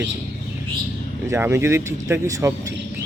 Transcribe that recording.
যে আমি যদি ঠিক থাকি সব ঠিক।